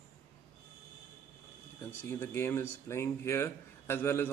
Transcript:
You can see the game is playing here as well as